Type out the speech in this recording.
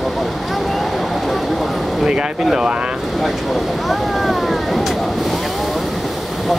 你而家喺邊度啊？